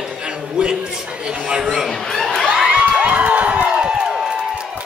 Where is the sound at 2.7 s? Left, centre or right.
Right.